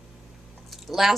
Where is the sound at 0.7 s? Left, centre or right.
Centre.